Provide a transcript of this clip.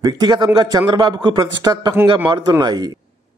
వ్యక్తిగతంగా చంద్రబాబుకు ప్రతిష్టాత్మకంగా మారుతున్నాయి.